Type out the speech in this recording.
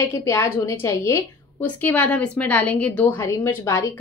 के प्याज होने चाहिए। उसके बाद हम इसमें डालेंगे 2 हरी मिर्च बारीक।